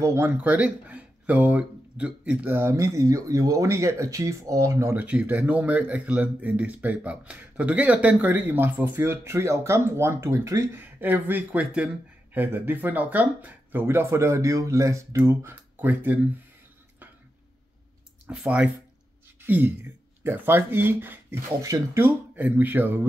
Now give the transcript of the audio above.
1 credit. So it means you will only get achieved or not achieved. There's no merit excellence in this paper. So to get your 10 credit, you must fulfill 3 outcomes, 1, 2, and 3. Every question has a different outcome. So without further ado, let's do question 5E. Yeah, 5E is option 2, and we shall